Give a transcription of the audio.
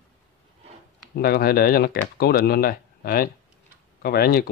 Chúng ta có thể để cho nó kẹp cố định bên đây. Đấy, có vẻ như cũng.